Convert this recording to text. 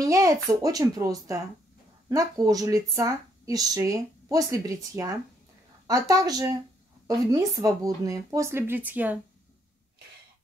Применяется очень просто. На кожу лица и шеи после бритья, а также в дни свободные после бритья.